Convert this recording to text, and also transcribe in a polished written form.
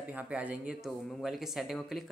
आप यहाँ पे आ जाएंगे तो मोबाइल के सेटिंग को क्लिक।